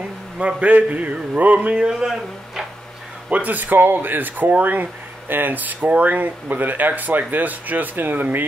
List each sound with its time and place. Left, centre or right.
0.4 s speech: right
1.8 s speech: centre
3.3 s speech: right